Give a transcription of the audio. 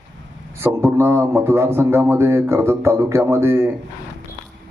संपूर्ण मतदारसंघामध्ये, कर्जत तालुक्यामध्ये.